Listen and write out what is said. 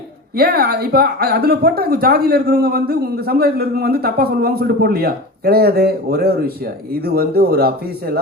ஏன் இப்ப அதுல போட்ட உங்க ஜாதியில இருக்கிறவங்க வந்து உங்க சமுதாயத்துல இருக்கிறவங்க வந்து தப்பா சொல்லுவாங்கன்னு சொல்லிட்டு போடலையா? கிடையாது. ஒரே ஒரு விஷயம், இது வந்து ஒரு அஃபீஷியலாக.